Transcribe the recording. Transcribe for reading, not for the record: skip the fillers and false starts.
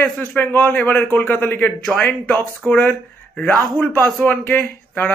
east Bengal এবারের কলকাতা লিগের joint top scorer Rahul পাসওয়ানকে তারা